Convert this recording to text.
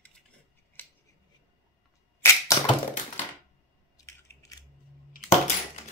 (no speech)